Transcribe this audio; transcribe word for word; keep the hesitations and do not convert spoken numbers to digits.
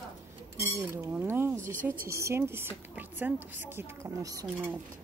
Зеленые. Здесь, видите, семьдесят процентов скидка на все на это.